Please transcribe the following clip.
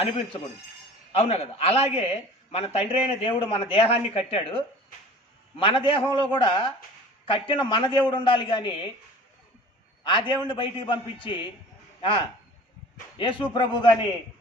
అనిపించకూడదు. అవునా కదా? అలాగే మన తండ్రి అయిన దేవుడు మన దేహాన్ని కట్టాడు. మన దేహంలో కూడా కట్టిన మన దేవుడు ఉండాలి. కానీ ఆ దేవుణ్ణి బయటికి పంపించి యేసు ప్రభు కానీ.